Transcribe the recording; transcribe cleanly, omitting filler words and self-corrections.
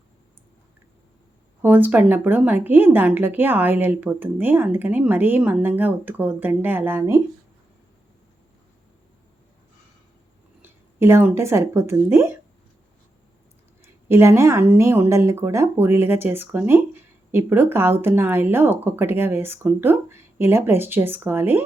Holes పడినప్పుడు మనకి దాంట్లోకి ఆయిల్ వెళ్ళిపోతుంది. అందుకని మరీ మందంగా ఒత్తుకోవద్దండి. అలా అని ఇలా ఉంటే సరిపోతుంది. ఇలానే అన్ని ఉండల్ని కూడా పూరీలుగా చేసుకొని ఇప్పుడు కాగుతున్న ఆయిల్లో ఒక్కొక్కటిగా వేసుకుంటూ ఇలా ప్రెస్ చేసుకోవాలి.